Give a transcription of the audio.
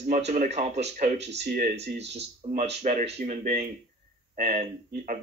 As much of an accomplished coach as he is, he's just a much better human being. And I've